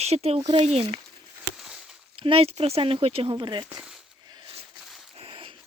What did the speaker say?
Україну. Навіть про це не хочу говорити.